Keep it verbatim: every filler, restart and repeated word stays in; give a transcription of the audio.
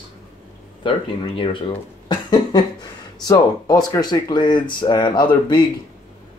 thirteen years ago. So, Oscar cichlids and other big